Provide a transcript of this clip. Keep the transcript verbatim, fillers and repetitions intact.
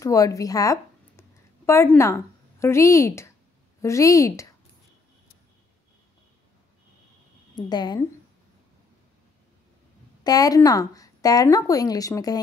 Word we have पढ़ना, read, read. Then तैरना, तैरना को इंग्लिश में कहेंगे।